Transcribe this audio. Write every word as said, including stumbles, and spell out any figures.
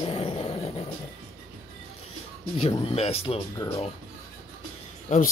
You're a mess, little girl. I'm